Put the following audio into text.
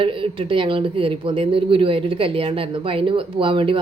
ഇട്ടിട്ട് ഞങ്ങളങ്ങോട്ട് കയറി പോകുന്നത്. ഇന്നൊരു ഗുരുവായൂരൊരു കല്യാണം ഉണ്ടായിരുന്നു. അപ്പോൾ അതിന് പോകാൻ വേണ്ടി.